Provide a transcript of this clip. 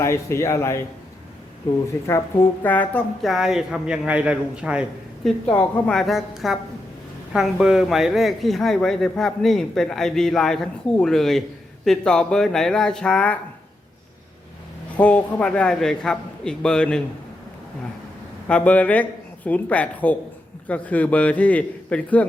สีอะไร ดูสิครับ ถูกตาต้องใจทำยังไงล่ะลุงชัย ติดต่อเข้ามาถ้าครับ ทางเบอร์หมายเลขที่ให้ไว้ในภาพนิ่งเป็น ID Line ทั้งคู่เลย ติดต่อเบอร์ไหนล่าช้า โทรเข้ามาได้เลยครับ อีกเบอร์หนึ่ง เบอร์เล็ก 086 ก็คือเบอร์ที่เป็นเครื่อง